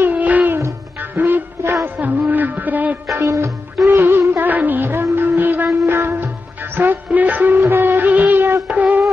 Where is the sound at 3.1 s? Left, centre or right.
Right.